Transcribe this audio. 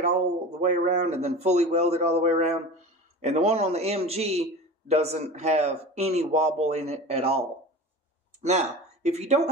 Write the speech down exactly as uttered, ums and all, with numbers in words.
All the way around and then fully welded all the way around. And the one on the M G doesn't have any wobble in it at all. Now, if you don't